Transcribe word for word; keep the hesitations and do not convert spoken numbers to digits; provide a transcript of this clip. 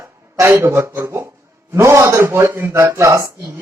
তাই ব্যবহার করব। No other boy in the class.